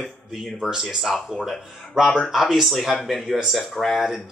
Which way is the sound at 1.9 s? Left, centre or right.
Centre.